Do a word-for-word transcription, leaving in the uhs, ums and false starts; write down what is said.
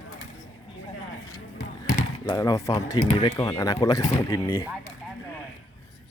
แล้วเราฟอร์มทีมนี้ไว้ก่อน อนาคตเราจะส่งทีมนี้